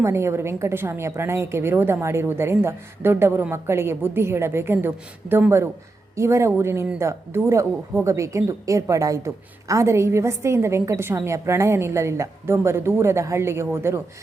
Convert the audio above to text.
ಮನೆಯವರು ವೆಂಕಟಸ್ವಾಮಿಯ ಪ್ರಣಯಕ್ಕೆ ವಿರೋಧ ಮಾಡಿರುವುದರಿಂದ ದೊಡ್ಡವರು ಮಕ್ಕಳಿಗೆ ಬುದ್ಧಿ ಹೇಳಬೇಕೆಂದು ದೊಂಬರು ಇವರ ಊರಿನಿಂದ ದೂರ ಹೋಗಬೇಕೆಂದು ಏರ್ಪಾಡಾಯಿತು. ಆದರೆ ಈ ವ್ಯವಸ್ಥೆಯಿಂದ ವೆಂಕಟಸ್ವಾಮಿಯ ಪ್ರಣಯ ನಿಲ್ಲಲಿಲ್ಲ. ದೊಂಬರು ದೂರದ ಹಳ್ಳಿಗೆ ಹೋದರು.